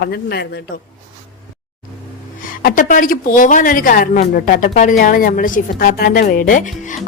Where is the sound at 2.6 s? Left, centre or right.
Left.